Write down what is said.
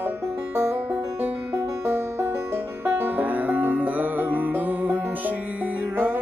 And the moon she